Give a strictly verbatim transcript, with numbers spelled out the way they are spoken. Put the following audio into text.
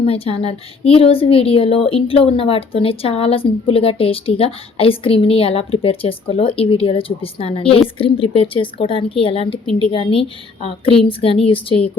My channel. ఈరోజు వీడియోలో ఇంట్లో ఉన్న వాటితోనే చాలా సింపుల్గా, టేస్టీగా ఐస్ క్రీమ్ని ఎలా ప్రిపేర్ చేసుకోవాలో ఈ వీడియోలో చూపిస్తున్నానండి. ఈ ice cream prepare చేసుకోవడానికి ఎలాంటి పిండి కానీ క్రీమ్స్ కానీ యూస్ చేయకూడదు.